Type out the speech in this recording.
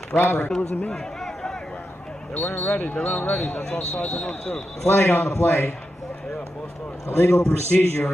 Robert. Lives in Maine. They weren't ready. They weren't ready. That's offsides on them too. Flag on the play. Yeah, false start. Illegal procedure.